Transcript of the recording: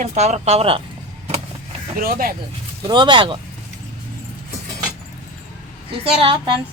Cover Grow bag. Grow bag చూసారా friends?